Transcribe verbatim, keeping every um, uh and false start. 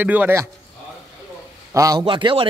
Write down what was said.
Đưa vào đây à? À, hôm qua kéo vào đây.